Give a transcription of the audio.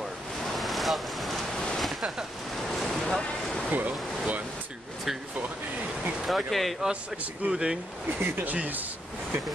Okay. Well, 1, 2, 3, 4. Okay, us excluding. Jeez.